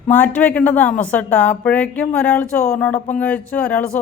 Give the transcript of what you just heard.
മാറ്റി വെക്കേണ്ട താമസം കേട്ടോ. അപ്പോഴേക്കും ഒരാൾ ചോറിനോടൊപ്പം കഴിച്ചു, ഒരാൾ.